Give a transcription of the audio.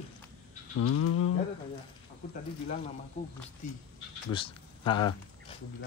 Dia ada tanya, aku tadi bilang namaku Gusti. Gus. Ah. Aku bilang.